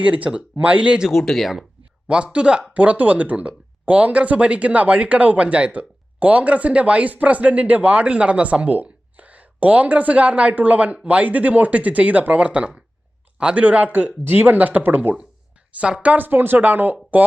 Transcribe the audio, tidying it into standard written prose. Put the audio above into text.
സ്വീകരിച്ചത് മൈലേജ് കൂട്ടുകയാണ്. വസ്തുത പുറത്തു വന്നിട്ടുണ്ട്. കോൺഗ്രസ് ഭരിക്കുന്ന വഴിക്കടവ് പഞ്ചായത്ത്, കോൺഗ്രസിൻ്റെ വൈസ് പ്രസിഡന്റിന്റെ വാർഡിൽ നടന്ന സംഭവം, കോൺഗ്രസ്സുകാരനായിട്ടുള്ളവൻ വൈദ്യുതി മോഷ്ടിച്ച് ചെയ്ത പ്രവർത്തനം, അതിലൊരാൾക്ക് ജീവൻ നഷ്ടപ്പെടുമ്പോൾ സർക്കാർ സ്പോൺസേഡാണോ?